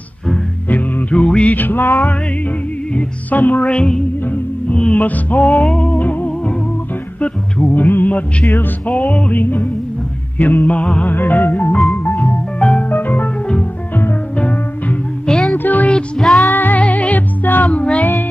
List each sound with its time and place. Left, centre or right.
0.7 s music: left
2.9 s music: left
3.7 s music: centre
4.9 s music: left
11.1 s music: left
12.2 s music: left
12.9 s organ: left
14.4 s music: left
15.2 s music: centre
15.5 s music: left
16.2 s music: centre
16.4 s music: left